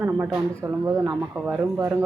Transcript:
நம்மகிட்ட வந்து சொல்லும்போது நமக்கு வரும் பாருங்க.